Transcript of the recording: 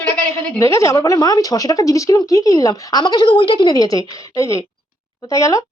দেখেছে? আবার বলে মা আমি 600 টাকার জিনিস কিনলাম, কি কিনলাম? আমাকে শুধু ওইটা কিনে দিয়েছে। এই যে কোথায় গেল?